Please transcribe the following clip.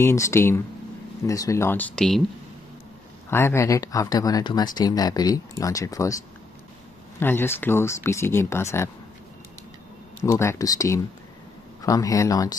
In Steam, this will launch Steam. I have added Afterburner to my Steam library. Launch it first. I'll just close PC Game Pass app. Go back to Steam. From here, launch